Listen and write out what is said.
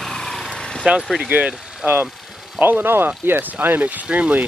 Sounds pretty good. All in all, yes, I am extremely